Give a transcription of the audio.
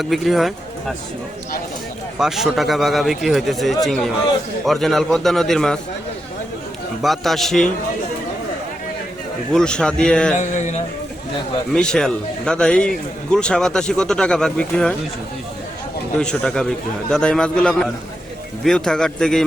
বিক্রি হয়? 500 টাকা বাগা বিক্রি হইতেছে এই চিংড়ি মাছ, অরিজিনাল পদ্মা নদীর মাছ। বাতাসি গুলশা দিয়ে মিশেল। দাদা, এই গুলশা বাতাসি কত টাকা ভাগ বিক্রি হয়? 200 টাকা বিক্রি হয়। দাদা, এই মাছগুলো আপনার বেউথাঘাট থেকে।